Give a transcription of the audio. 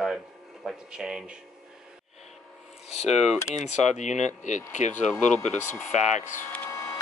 I'd like to change. So inside the unit, it gives a little bit of some facts.